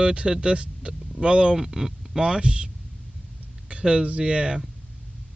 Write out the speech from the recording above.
To Dustwallow Marsh. Cause yeah.